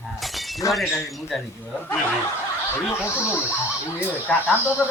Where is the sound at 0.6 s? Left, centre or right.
Left.